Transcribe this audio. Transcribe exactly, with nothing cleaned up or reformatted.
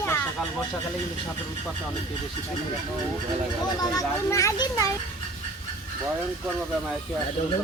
বর্ষাকাল বর্ষাকালে কিন্তু সাপের উৎপাত অনেকটাই বেশি থাকে। ভয়ঙ্কর ভাবে আমাকে।